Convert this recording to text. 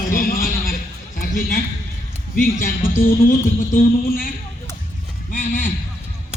200เลยมาสาธิตนะ วิ่งจากประตูนู้นถึงประตูนู้นนะ มามา